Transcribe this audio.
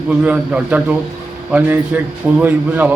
પૂર્વ અલ્ટ્રાટોપ અને છેક પૂર્વ યુપીના.